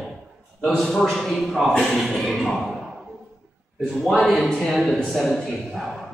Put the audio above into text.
Those first 8 prophecies that they talk about is 1 in 10 to the 17th power.